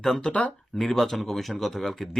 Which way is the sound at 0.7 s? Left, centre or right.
Centre.